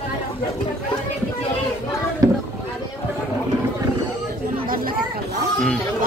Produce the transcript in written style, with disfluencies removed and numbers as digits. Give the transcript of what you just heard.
బండ్లకి ఎక్కాలా?